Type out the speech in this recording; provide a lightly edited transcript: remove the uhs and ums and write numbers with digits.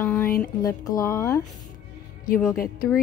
Lip gloss. You will get 3.